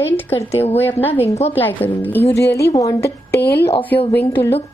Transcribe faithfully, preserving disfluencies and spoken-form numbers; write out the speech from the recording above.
करते हुए अपना विंग को अप्लाई करूंगी। You really want the tail of your wing to look.